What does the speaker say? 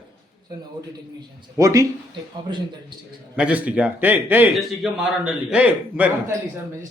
Sir, நான் OT technician sir. OT? Operation theatre sir. மெஜஸ்டிக்கா? டேய் டேய். மெஜஸ்டிக்கா மாரண்டஹள்ளி. டேய். Marathahalli sir.